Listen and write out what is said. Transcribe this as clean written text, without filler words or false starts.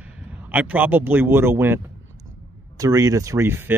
I probably would have went 3 to 350.